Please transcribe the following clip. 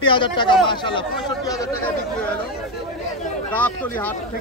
হাজার টাকা, মাশাআল্লাহ, 65,000 টাকা বিক্রি হয়ে গেল গাবতলী হাট থেকে।